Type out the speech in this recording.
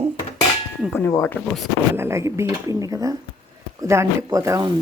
ఇంకొన్ని వాటర్ పోసుకోవాలి. అలాగే బియ్య పిండి కదా, దాంట్లో పోతా ఉంది.